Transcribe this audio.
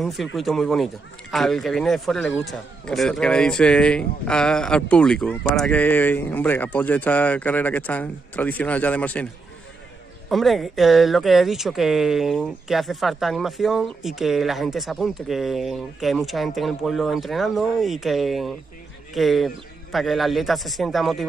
Un circuito muy bonito. Al que viene de fuera le gusta. ¿Qué le dice al público para que, hombre, apoye esta carrera que es tan tradicional ya de Marchena? Hombre, lo que he dicho, que hace falta animación y que la gente se apunte, que hay mucha gente en el pueblo entrenando y que para que el atleta se sienta motivado.